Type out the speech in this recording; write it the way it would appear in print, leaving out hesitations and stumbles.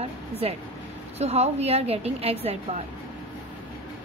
Z. So how we are getting x z bar?